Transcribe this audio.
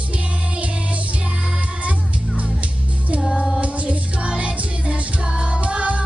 Śmieje świat. To czy w szkole, czy za szkołą.